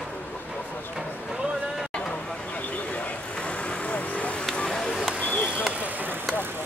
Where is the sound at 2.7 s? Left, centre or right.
Left.